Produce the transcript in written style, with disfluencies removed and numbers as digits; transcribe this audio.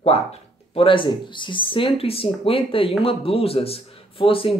4. Por exemplo, se 151 blusas fossem